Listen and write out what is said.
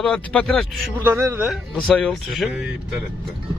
Anti patinaj tuşu burada nerede? Kısa yol tuşu. SP'yi iptal etti.